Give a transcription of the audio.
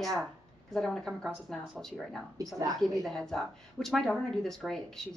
Yeah, because I don't want to come across as an asshole to you right now. So I'm going to give you the heads up. Which my daughter and I do this great. She